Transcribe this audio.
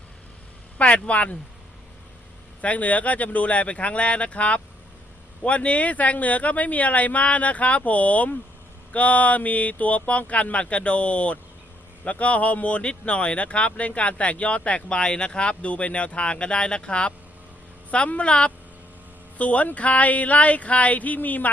8 วัน แสงเหนือก็จะมาดูแลเป็นครั้งแรกนะครับ วันนี้แสงเหนือก็ไม่มีอะไรมากนะครับผมก็มีตัวป้องกันหมัดกระโดด แล้วก็ฮอร์โมนนิดหน่อยนะครับเร่งการแตกยอดแตกใบนะครับ ดูเป็นแนวทางก็ได้นะครับ สำหรับ สวนไข่ไร่ไข่ที่มีหมัด